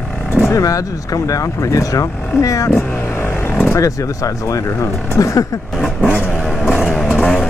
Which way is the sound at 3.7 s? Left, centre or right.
Left.